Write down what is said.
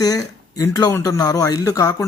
ఇంట్లో ఉంటున్నారో ఆ ఇల్లు కాకుండా.